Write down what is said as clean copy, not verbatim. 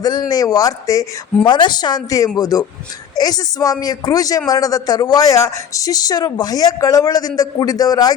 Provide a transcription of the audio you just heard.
ಮೊದಲನೇ ವಾರ್ತೆ ಮನಃಶಾಂತಿ ಎಂಬುದು. ಯೇಸುಸ್ವಾಮಿಯ ಕ್ರೂಜೆ ಮರಣದ ತರುವಾಯ ಶಿಷ್ಯರು ಭಯ ಕಳವಳದಿಂದ ಕೂಡಿದವರಾಗಿ.